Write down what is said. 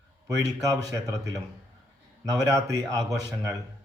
പൊയിൽക്കാവ് ക്ഷേത്രത്തിലും നവരാത്രി ആഘോഷങ്ങൾ.